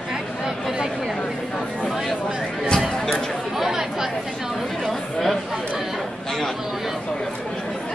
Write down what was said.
Third chair. Hang on.